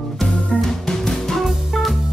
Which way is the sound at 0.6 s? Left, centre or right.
Centre.